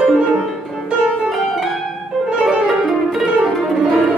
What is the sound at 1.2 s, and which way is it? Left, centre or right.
Pizzicato, centre.